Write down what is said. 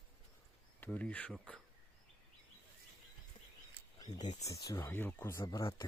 Торішок. Прийдеться цю гілку забрати.